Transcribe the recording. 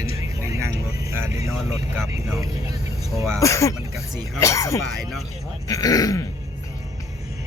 ได้นั่งรถได้นอนรถกลับพี่น้อง เพราะว่ามันกะสิเฮาสบายเนาะ